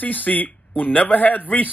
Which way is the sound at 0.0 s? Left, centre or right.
Left.